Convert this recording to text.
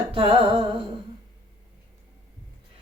Ta.